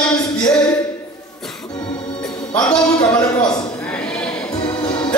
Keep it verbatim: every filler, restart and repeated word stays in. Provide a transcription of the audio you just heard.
Misbehave. Malibongwe igama leNkosi.